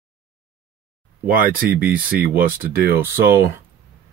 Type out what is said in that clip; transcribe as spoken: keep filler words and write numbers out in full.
Y T B C, what's the deal? So